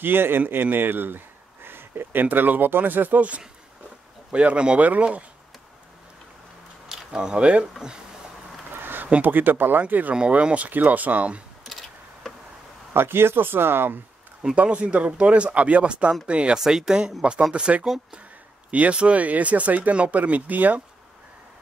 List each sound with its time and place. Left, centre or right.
0.0 s a man's voice: right
2.2 s speech: right
4.3 s speech: right
7.1 s speech: right
8.8 s a sound: right
9.2 s speech: right
10.4 s speech: right
10.7 s speech: right
11.6 s a sound: centre
12.9 s speech: right
14.5 s speech: right
16.5 s speech: centre; by 20.8 s right